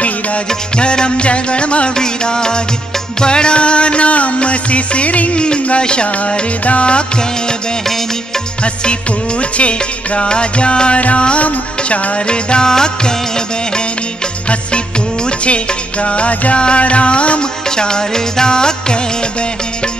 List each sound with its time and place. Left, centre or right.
0.7 s music: left
9.6 s music: left
15.4 s music: left